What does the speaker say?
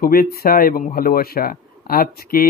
শুভেচ্ছা এবং ভালোবাসা। আজকে।